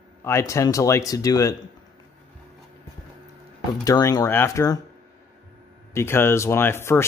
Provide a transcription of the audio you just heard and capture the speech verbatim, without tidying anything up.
I tend to like to do it during or after, because when I first